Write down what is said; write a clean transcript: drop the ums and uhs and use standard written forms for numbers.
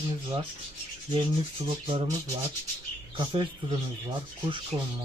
Var. Yemlik suluklarımız var. Kafes türümüz var. Kuş.